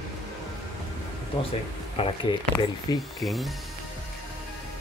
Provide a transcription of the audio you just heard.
Entonces, para que verifiquen.